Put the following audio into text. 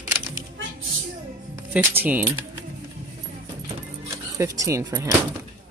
15. 15 for him.